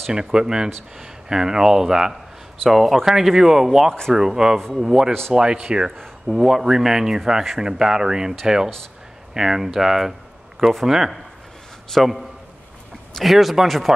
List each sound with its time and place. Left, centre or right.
0.1 s speech: centre